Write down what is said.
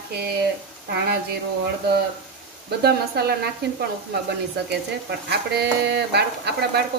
નાખે, ધાણા જીરું, હળદર, બધા મસાલા નાખીને પણ ઉપમા બની શકે છે. પણ આપણા બાળકો.